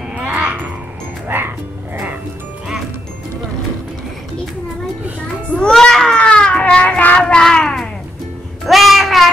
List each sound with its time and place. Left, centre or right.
0.1 s babbling: right
1.2 s music: right
5.6 s baby cry: centre
7.2 s cat: centre
8.6 s child singing: centre